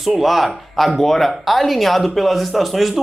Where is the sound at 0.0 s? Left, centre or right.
Centre.